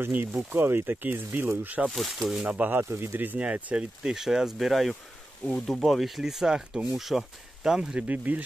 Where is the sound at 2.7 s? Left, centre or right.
Right.